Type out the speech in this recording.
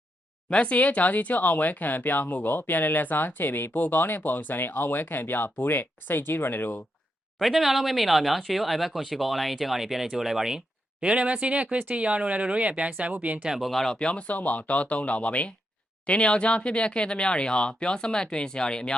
မက်ဆီရဲ့ဂျာစီချွတ်အောင်ပွဲခံပြမှုကိုပြန်လည်လက်စားချေပြီးပိုကောင်းတဲ့ပုံစံနဲ့အောင်ပွဲခံပြဘူးတဲ့စိတ်ကြီးရိုနယ်ဒို။ပရိသတ်များလုံးပဲမင်္ဂလာများရွှေရိုးအိုင်ဘတ်ခွန်ရှိကောအွန်လိုင်းအကျင့်ကနေပြန်လည်ကြိုလိုက်ပါတယ်။လီယိုနယ်မက်ဆီနဲ့ခရစ္စတီယာနိုရိုနယ်ဒိုတို့ရဲ့ပြိုင်ဆိုင်မှုပြင်းထန်ပုံကတော့ပြောမဆုံးအောင်တောသုံးတောင်ပါပဲ။ဒီနှစ်ယောက်ကြားဖြစ်ပျက်ခဲ့သမျှတွေဟာပြောစမှတ်တွင်စရာတွေအများ